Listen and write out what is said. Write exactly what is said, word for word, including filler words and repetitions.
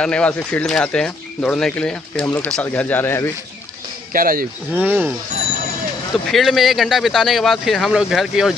करने के बाद फिर फील्ड में आते हैं दौड़ने के लिए। फिर हम लोग के साथ घर जा रहे हैं अभी। क्या राजीव? हम्म। तो फील्ड में एक घंटा बिताने के बाद फिर हम लोग घर की ओर।